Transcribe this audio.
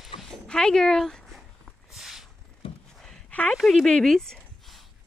Hi, girl. Hi, pretty babies.